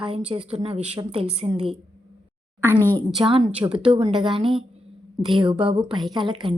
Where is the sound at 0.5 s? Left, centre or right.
Right.